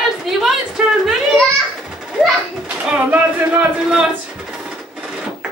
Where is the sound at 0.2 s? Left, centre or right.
Centre.